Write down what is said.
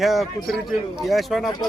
ह्या कुत्रीची या श्वाना.